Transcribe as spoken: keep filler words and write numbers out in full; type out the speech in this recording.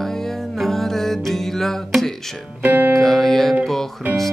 Je naredila C, še bika je pohrustila.